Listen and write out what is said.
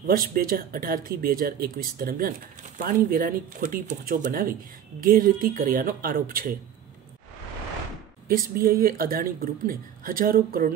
વર્ષ 2018થી 2021 દરમિયાન પાણી વેરાની ખોટી પહોંચો બનાવી ગેરરીતિ કર્યાનો આરોપ છે. એસબીઆઈએ અદાણી ગ્રુપને હજારો કરોડ.